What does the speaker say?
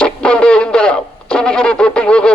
ಚಿಕ್ಕಮಂಡ್ಯದಿಂದ ಚಿನ್ನಗಿರಿ ದೊಡ್ಡಿಗೆ ಹೋಗೋ.